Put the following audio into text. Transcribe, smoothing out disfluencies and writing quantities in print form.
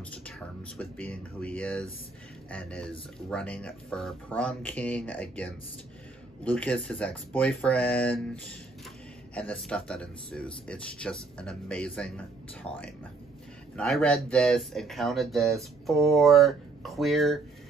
To terms with being who he is and is running for prom king against Lucas, his ex-boyfriend, and the stuff that ensues. It's just an amazing time. And I read this and counted this for Queer.